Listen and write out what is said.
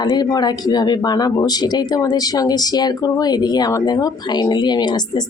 তালের বড়া কীভাবে বানাবো সেটাই তোমাদের সঙ্গে শেয়ার করব। এদিকে আমার দেখো ফাইনালি আমি আস্তে আস্তে।